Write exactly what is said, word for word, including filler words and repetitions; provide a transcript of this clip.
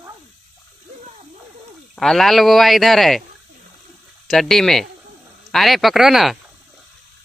और लाल बुआ इधर है चड्डी में। अरे पकड़ो ना।